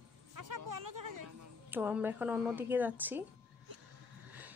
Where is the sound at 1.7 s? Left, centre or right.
Centre.